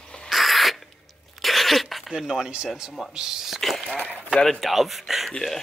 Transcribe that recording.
They're 90 cents, I might just stop that. Is that a dove? Yeah.